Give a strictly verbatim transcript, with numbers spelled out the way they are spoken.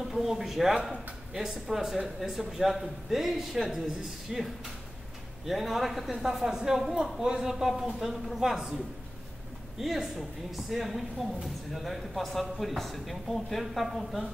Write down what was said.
Para um objeto, esse, processo, esse objeto deixa de existir, e aí na hora que eu tentar fazer alguma coisa, eu estou apontando para o vazio. Isso em C é muito comum, você já deve ter passado por isso. Você tem um ponteiro que está apontando.